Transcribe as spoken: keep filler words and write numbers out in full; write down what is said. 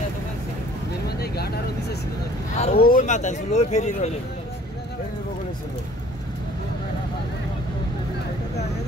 আর ওই মাথায় ছিল, ওই ফেরির ফেরির বগলে ছিল।